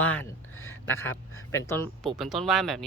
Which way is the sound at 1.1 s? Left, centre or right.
Left.